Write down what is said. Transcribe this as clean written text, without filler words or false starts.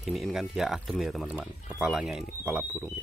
Giniin kan dia adem ya teman-teman, kepalanya ini, kepala burung ya.